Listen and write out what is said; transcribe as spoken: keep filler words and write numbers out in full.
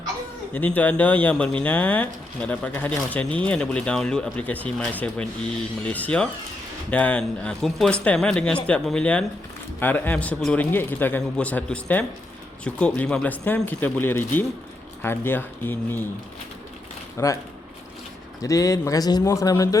Jadi untuk anda yang berminat nak dapatkan hadiah macam ni, anda boleh download aplikasi My seven E Malaysia dan uh, kumpul stamp eh, dengan setiap pembelian R M sepuluh ringgit kita akan kumpul satu stamp. Cukup lima belas stamp kita boleh redeem hadiah ini. Alright. Jadi terima kasih semua kerana menonton.